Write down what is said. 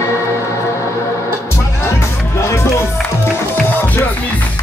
La réponse. John Smith.